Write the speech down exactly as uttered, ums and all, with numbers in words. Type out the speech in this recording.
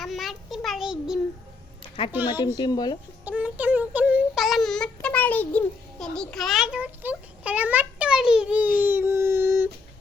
মারতে পারে ডিম। হাটিমা টিম টিম বলো। টিম টিম team তাহলে মারতে পারে ডিম, যদি খারাপ হচ্ছে তাহলে মারতে পারি ডিম।